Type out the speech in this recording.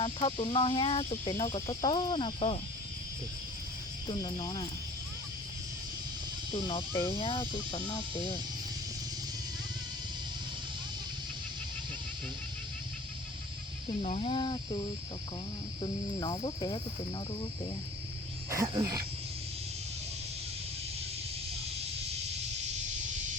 Thau tus no thiab tus pem no kom tob tob no pom. Tus no no na. Tus no pem thiab tus tom no pem. Tus no thiab tus tom ko, tus no puag pem thiab tus pem no rau puag pem.